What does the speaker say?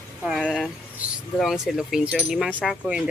Dalawang cellophane. So, limang sako and